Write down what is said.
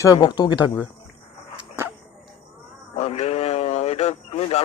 বিষয়ে বক্তব্য কি থাকবে? এটা তুমি জানো।